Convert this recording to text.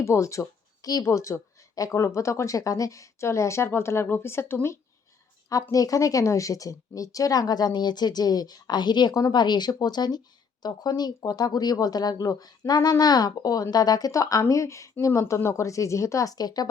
বলছো? কি বলছো? একলব্য তখন সেখানে চলে আসার বলতে লাগলো, অফিসার তুমি? আপনি এখানে কেন এসেছেন? নিশ্চয় রাঙ্গা জানিয়েছে যে আহিরি এখনও বাড়ি এসে পৌঁছায়নি। তখনই কথা ঘুরিয়ে বলতে লাগলো, না না না, ও দাদাকে তো আমি নিমন্ত্রণ করেছি, যেহেতু আজকে একটা।